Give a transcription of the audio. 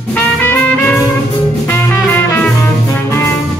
(no speech)